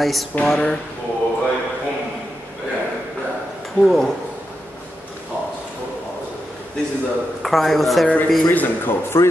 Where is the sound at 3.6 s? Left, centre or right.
Centre.